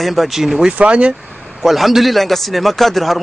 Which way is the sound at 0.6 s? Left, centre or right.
Right.